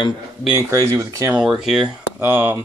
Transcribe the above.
I'm being crazy with the camera work here.